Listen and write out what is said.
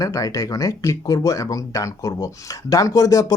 Right আইকনে click করব এবং ডান করব। ডান করে দেওয়ার পর।